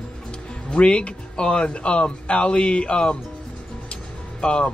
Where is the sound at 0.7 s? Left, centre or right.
Left.